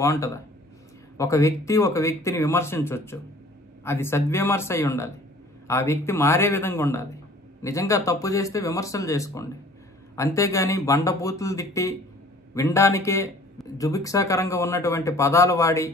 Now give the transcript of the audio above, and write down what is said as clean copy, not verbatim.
బాగుంటుందా? ఒక వ్యక్తి ఒక వ్యక్తిని విమర్శించవచ్చు, అది సద్విమర్శ అయి ఉండాలి, ఆ వ్యక్తి మారే విధంగా ఉండాలి. నిజంగా తప్పు చేస్తే విమర్శలు చేసుకోండి, అంతేగాని బండబూతులు తిట్టి వినడానికే జుభిక్షాకరంగా ఉన్నటువంటి పదాలు వాడి.